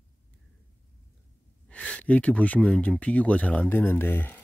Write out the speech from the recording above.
이렇게 보시면 좀 비교가 잘 안 되는데.